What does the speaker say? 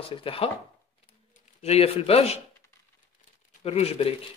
تاعها جاية في ال beige بال rouge brique.